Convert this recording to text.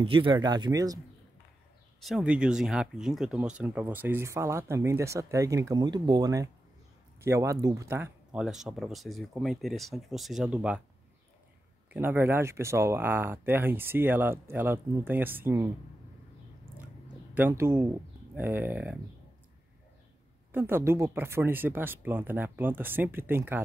De verdade mesmo. Esse é um videozinho rapidinho que eu tô mostrando para vocês e falar também dessa técnica muito boa, né? Que é o adubo, tá? Olha só para vocês verem como é interessante vocês adubar. Porque na verdade, pessoal, a terra em si, ela não tem assim tanto adubo para fornecer para as plantas, né? A planta sempre tem carência.